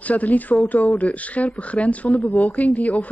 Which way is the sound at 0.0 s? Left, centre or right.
Left.